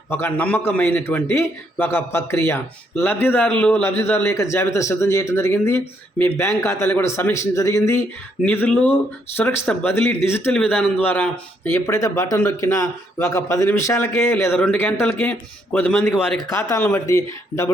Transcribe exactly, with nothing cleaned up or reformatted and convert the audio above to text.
ఒక నమ్మకమైనటువంటి ఒక ప్రక్రియ. లబ్ధిదారులు లబ్ధిదారుల యొక్క జాబితా సిద్ధం చేయడం జరిగింది. మీ బ్యాంక్ ఖాతాలు కూడా సమీక్షించడం జరిగింది. నిధులు సురక్షిత బదిలీ డిజిటల్ విధానం ద్వారా ఎప్పుడైతే బటన్ నొక్కినా ఒక పది నిమిషాలకే లేదా రెండు గంటలకే కొంతమందికి వారి ఖాతాలను బట్టి డబ్బులు.